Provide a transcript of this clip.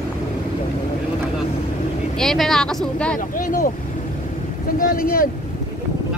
Yan yung nakakasugat. Laki, no? Saan galing yan?